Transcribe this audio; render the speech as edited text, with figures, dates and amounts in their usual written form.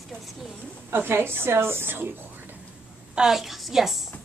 Go skiing. Okay, so So bored. Yes.